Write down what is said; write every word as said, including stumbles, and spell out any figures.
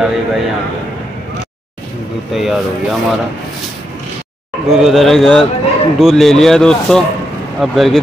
आ गई भाई यहाँ पे दूध तैयार हो गया हमारा। दूध उधर गया, दूध ले लिया है दोस्तों। अब घर की।